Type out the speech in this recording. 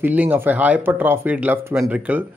Filling of a hypertrophied left ventricle.